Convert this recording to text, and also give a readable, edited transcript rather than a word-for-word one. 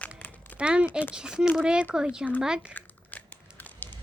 Ben ikisini buraya koyacağım bak.